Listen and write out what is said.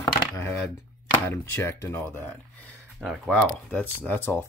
I had them checked and all that. And I'm like, wow, that's all.